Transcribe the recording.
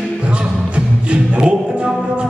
Now open up your